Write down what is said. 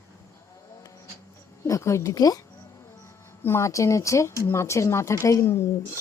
দেখো, ওইদিকে মাছ এনেছে, মাছের মাথাটাই।